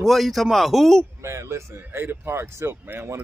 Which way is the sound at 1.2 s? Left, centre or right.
Right.